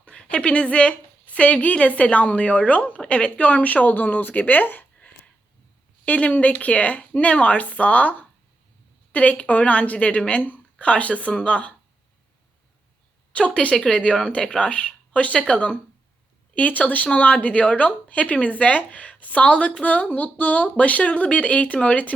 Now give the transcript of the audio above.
Hepinizi sevgiyle selamlıyorum. Evet, görmüş olduğunuz gibi elimdeki ne varsa direkt öğrencilerimin karşısında. Çok teşekkür ediyorum tekrar. Hoşça kalın. İyi çalışmalar diliyorum. Hepimize sağlıklı, mutlu, başarılı bir eğitim öğretim.